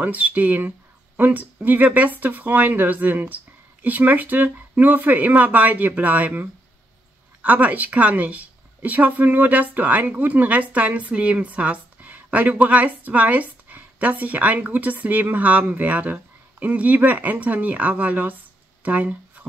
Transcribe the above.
Uns stehen und wie wir beste Freunde sind. Ich möchte nur für immer bei dir bleiben. Aber ich kann nicht. Ich hoffe nur, dass du einen guten Rest deines Lebens hast, weil du bereits weißt, dass ich ein gutes Leben haben werde. In Liebe, Anthony Avalos, dein Freund.